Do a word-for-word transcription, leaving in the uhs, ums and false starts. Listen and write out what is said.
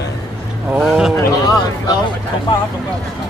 โอ้ ตรงเป้าครับตรงเป้า